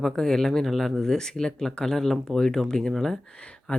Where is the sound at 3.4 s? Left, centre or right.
Left.